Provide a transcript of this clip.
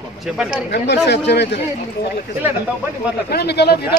Members ಎಷ್ಟು ಜನ ಇದ್ದಾರೆ? ಇಲ್ಲ, ತಾವು ಬನ್ನಿ, ಮಾತಾಡಿ. ಮೇಡಮ್, ಇದೆಲ್ಲ.